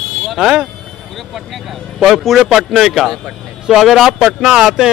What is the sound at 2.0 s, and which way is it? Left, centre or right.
A man's voice, centre.